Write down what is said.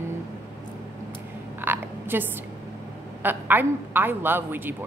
I love Ouija boards.